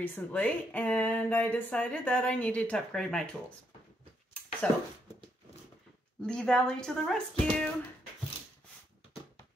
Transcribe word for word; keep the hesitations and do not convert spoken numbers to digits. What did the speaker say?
Recently, and I decided that I needed to upgrade my tools. So, Lee Valley to the rescue.